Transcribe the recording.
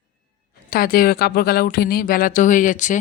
তাতে কাপড় গালা উঠেনি, বেলা তো হয়ে যাচ্ছে।